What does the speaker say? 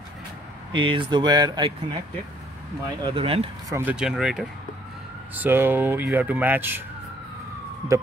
is the where I connected my other end from the generator. So you have to match the